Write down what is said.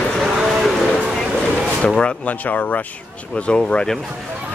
The lunch hour rush was over. I didn't.